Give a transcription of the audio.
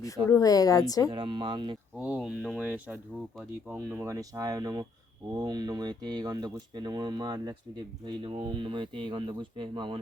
শুরু হয়ে গেছে। ওম নমো ধূপদীপং নমো গণেশায় নমো। ওং নমো তে গন্ধপুষ্পে নমো মা লক্ষ্মী দেভ্যৈ নমো। ওং নমো তে গন্ধপুষ্পে মা।